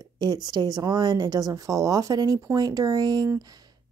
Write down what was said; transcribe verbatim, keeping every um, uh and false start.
It stays on, it doesn't fall off at any point during.